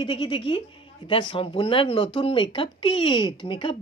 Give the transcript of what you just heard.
দেখি দেখি, এটা সম্পূর্ণ নতুন makeup kit, makeup.